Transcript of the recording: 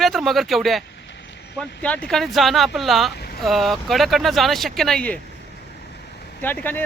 तर मगर केवढे आहे, पण त्या ठिकाणी जाणं आपल्याला कडेकडनं जाणं शक्य नाही आहे. त्या ठिकाणी.